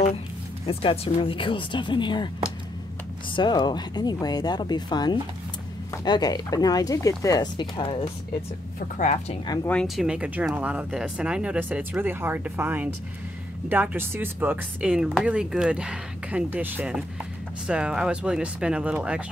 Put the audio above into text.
It's got some really cool stuff in here. So anyway, that'll be fun. Okay, but now I did get this because it's for crafting. I'm going to make a journal out of this, and I noticed that it's really hard to find Dr. Seuss books in really good condition. So I was willing to spend a little extra.